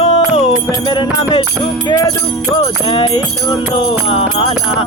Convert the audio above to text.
প্রেমের নামে সুখে দুঃখ দেয় 16 আনা।